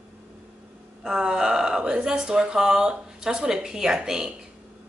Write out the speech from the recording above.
What is that store called? Starts with a P, I think.